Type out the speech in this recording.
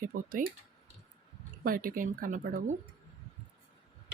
అయిపోతాయి, బయటకి ఏం కనపడవు.